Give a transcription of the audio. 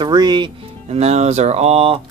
3, and those are all.